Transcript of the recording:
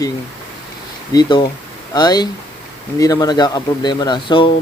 Dito ay hindi naman nagkakaproblema na. So,